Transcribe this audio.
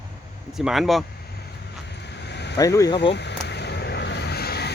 สิหมานบ่ ไปลุยครับผม